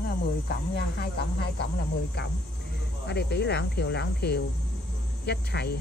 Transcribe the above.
10 cộng nha, hai cộng hai cộng là 10 cộng. 我哋俾兩條兩條一齊。